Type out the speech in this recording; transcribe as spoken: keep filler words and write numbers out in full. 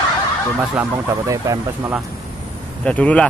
Mas Lampung dapat pempes malah. Udah dulu lah.